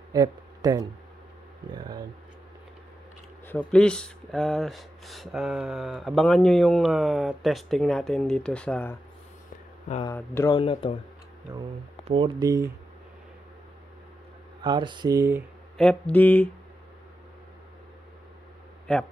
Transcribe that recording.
F10. Yan. So please, abangan nyo yung testing natin dito sa drone na to, yung 4D RC FD F.